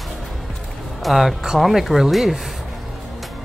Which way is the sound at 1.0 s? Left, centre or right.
Centre.